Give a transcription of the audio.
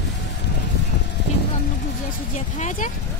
फिर हम लोग भुजिया सुजिया खाया जाए।